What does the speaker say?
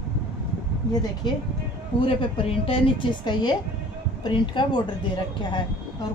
ये देखिए पूरे पे प्रिंट है, नीचे इसका ये प्रिंट का बॉर्डर दे रखा है। और।